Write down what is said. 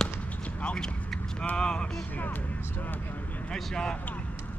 Out. Oh, shit. Nice shot.